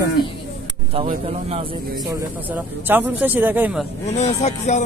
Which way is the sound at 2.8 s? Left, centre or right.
Centre.